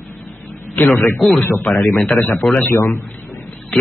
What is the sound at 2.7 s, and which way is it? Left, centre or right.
Speech, left.